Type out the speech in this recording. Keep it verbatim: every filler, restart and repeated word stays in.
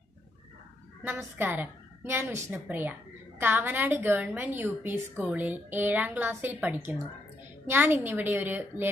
നമസ്കാരം, ഞാൻ Vishnupriya, Kavanad government U P സ്കൂളിൽ ഏഴാം ക്ലാസ്സിൽ പഠിക്കുന്നു. ഞാൻ ഇന്നിവിടെ ഒരു.